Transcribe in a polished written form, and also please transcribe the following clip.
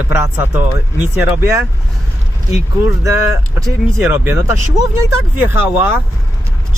Praca, to nic nie robię. I kurde, znaczy nic nie robię, no ta siłownia i tak wjechała.